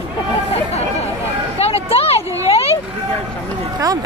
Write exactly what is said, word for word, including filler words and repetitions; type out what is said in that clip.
Don't want to die, do you? Calm.